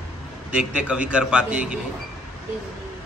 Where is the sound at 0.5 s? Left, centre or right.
Centre.